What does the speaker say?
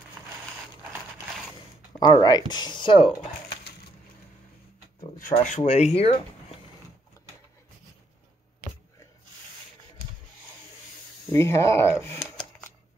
All right, so throw the trash away here. We have